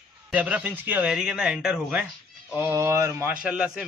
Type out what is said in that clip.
Zebra Finch की अवेरी के अंदर एंटर हो गए और माशाल्लाह से।